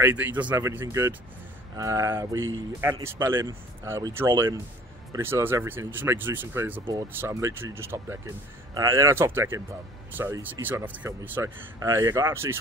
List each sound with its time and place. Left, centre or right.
0.0 s speech: centre